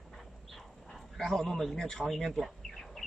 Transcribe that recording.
还好弄的一面长一面短。